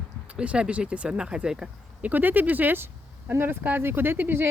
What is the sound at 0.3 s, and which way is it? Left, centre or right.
Speech, centre.